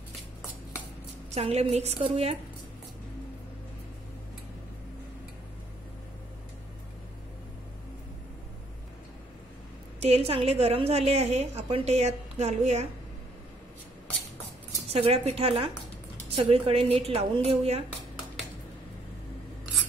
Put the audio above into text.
चांगले मिक्स करूया. तेल चांगले गरम झाले आहे, आपण ते यात घालूया. सगळ्या पिठाला सगळीकडे नीट लावून घेऊया.